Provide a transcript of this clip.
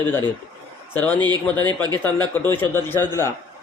झाले होते. सर्वांनी एकमताने पाकिस्तानला कठोर शब्दात इशारा दिला.